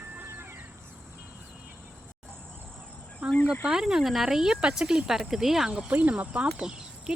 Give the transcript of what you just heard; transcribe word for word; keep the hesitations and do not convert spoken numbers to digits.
அங்கே பாருங்க, அங்கே நிறைய பச்சைக்கிளி பறக்குது. அங்கே போய் நம்ம பார்ப்போம்.